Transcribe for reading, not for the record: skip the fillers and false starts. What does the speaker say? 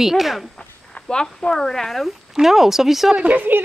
Adam, walk forward, Adam. No, Sophie, stop.